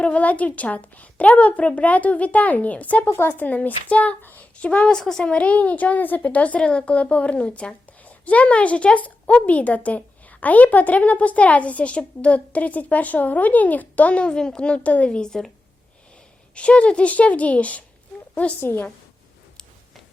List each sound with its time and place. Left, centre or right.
0.0 s a woman's voice: left
4.5 s speech: left
5.3 s a woman's voice: left
16.6 s a woman's voice: left
18.6 s a woman's voice: left